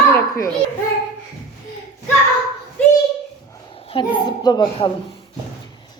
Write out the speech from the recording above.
Bırakıyorum. Hadi zıpla bakalım.